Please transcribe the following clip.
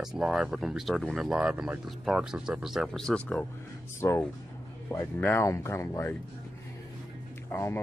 Live. Like I'm gonna be start doing it live in like this parks and stuff in San Francisco. So like now I'm kind of like, I don't know.